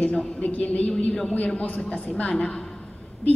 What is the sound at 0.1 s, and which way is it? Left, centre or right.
Speech, left.